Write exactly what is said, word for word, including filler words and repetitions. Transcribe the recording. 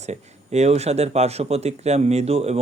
এই ঔষধের পার্শ্ব প্রতিক্রিয়া মৃদু এবং।